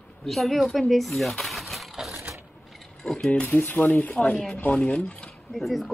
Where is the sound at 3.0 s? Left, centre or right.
Centre.